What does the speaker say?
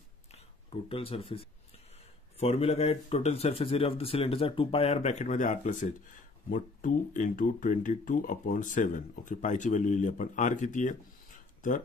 Total surface formula काय? Total surface area of the सिलेंडरचा to pi are ब्रॅकेटमध्ये R plus H. Mug 2 into 22 upon 7. Okay, पायची value लिहिली आपण. R किती आहे? तर